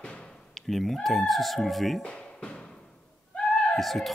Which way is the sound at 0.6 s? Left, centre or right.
Centre.